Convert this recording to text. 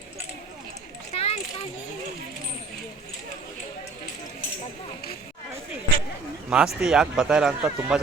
ಮಾಸ್ತಿ ಯಾಕೆ ಬರ್ತಾ ಇಲ್ಲ ಅಂತ ತುಂಬ.